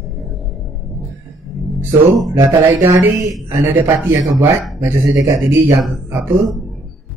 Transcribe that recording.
So data LiDAR ni another party yang akan buat, macam saya cakap tadi, yang apa.